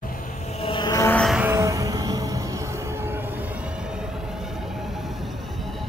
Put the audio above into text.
(no speech)